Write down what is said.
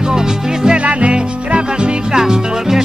Dice la negra Francisca, porque.